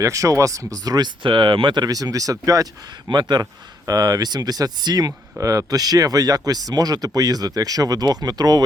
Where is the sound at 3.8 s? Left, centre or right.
Right.